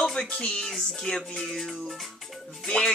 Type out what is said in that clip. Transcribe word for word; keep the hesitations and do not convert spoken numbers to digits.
Silver keys give you very